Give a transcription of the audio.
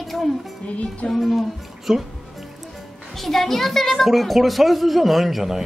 エリちゃんの。それ左のすればこれサイズじゃないんじゃない？